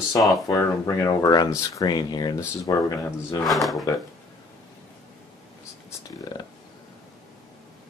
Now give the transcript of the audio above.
Software and bring it over on the screen here, and this is where we're going to have to zoom in a little bit. Let's do that.